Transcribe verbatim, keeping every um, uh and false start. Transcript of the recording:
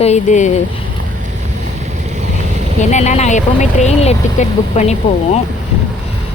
இது என்னென்னா, நாங்கள் எப்போவுமே ட்ரெயினில் டிக்கெட் புக் பண்ணி போவோம்.